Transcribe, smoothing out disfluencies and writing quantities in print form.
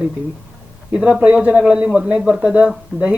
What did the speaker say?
ಕರಿತೀವಿ. ಇದರ ಪ್ರಯೋಜನಗಳಲ್ಲಿ ಮೊದಲನೇದು ಬರ್ತದ ದೈಹಿಕ.